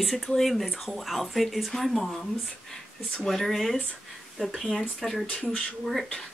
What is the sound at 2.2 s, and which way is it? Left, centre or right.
Speech, centre.